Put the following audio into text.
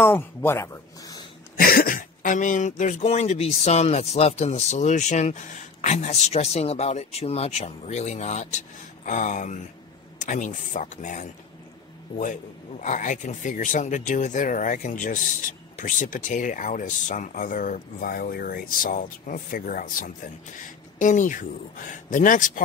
Whatever. I mean, there's going to be some that's left in the solution. I'm not stressing about it too much. I'm really not. I mean, fuck, man. What I can figure something to do with it, or I can just precipitate it out as some other violurate salt. We'll figure out something. Anywho, the next part.